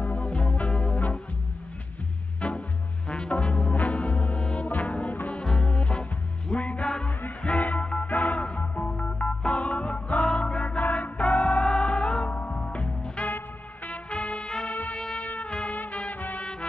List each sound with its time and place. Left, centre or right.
0.0 s music: left
0.9 s music: left
2.4 s music: left
4.4 s music: left
4.6 s music: left
5.4 s music: centre
5.7 s music: left
7.1 s music: left
7.8 s music: left
8.1 s music: left
10.8 s music: left
11.6 s music: left
15.1 s trumpet: left
15.5 s music: left